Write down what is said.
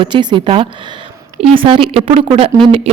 వచ్చి సీత, ఈసారి ఎప్పుడు కూడా నిన్ను.